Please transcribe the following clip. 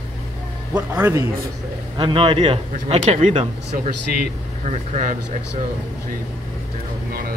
What are these? I have no idea. I can't read them. Silver Seat, Hermit Crabs, XL, G, Mono.